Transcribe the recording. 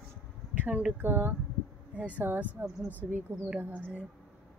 ठंड का एहसास अब हम सभी को हो रहा है।